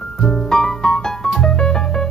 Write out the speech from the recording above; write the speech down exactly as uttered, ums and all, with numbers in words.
(no speech)